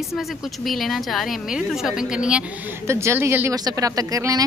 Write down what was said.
इसमें से कुछ भी लेना चाह रहे हैं, मेरे थ्रू शॉपिंग करनी है तो जल्दी जल्दी व्हाट्सएप पर राब्ता कर लेना।